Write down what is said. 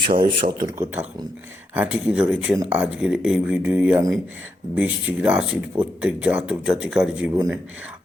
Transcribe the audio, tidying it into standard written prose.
বিষয়ে সতর্ক থাকুন। হ্যাঁ, ঠিকই ধরেছেন। আজকের এই ভিডিওই আমি বৃশ্চিক রাশির প্রত্যেক জাতক জাতিকার জীবনে।